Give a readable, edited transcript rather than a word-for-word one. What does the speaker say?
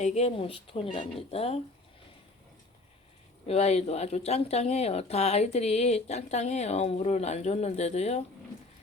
에게 문스톤이랍니다. 이 아이도 아주 짱짱해요. 다 아이들이 짱짱해요. 물을 안 줬는데도요.